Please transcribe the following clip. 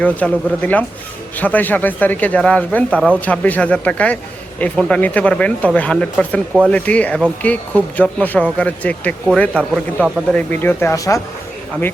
চালু করে দিলাম। 27-28 তারিখে যারা আসবেন তারাও 26,000 টাকায় এই ফোনটা নিতে পারবেন। তবে 100% কোয়ালিটি এবং কি খুব যত্ন সহকারে চেক টেক করে তারপরে কিন্তু আপনাদের এই ভিডিওতে আসা। আমি।